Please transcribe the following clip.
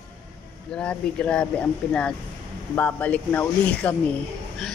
Grabe, grabe ang babalik na uli kami.